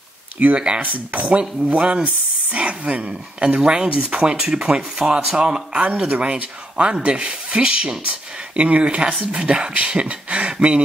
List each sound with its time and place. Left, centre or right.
0.4 s speech: right